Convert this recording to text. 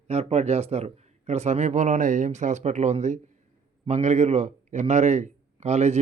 ఏర్పాటు చేస్తారు. ఇక్కడ సమీపంలోనే ఎయిమ్స్ హాస్పిటల్ ఉంది. మంగళగిరిలో ఎన్ఆర్ఐ కాలేజీ.